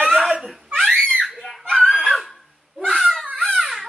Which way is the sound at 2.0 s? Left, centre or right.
Centre.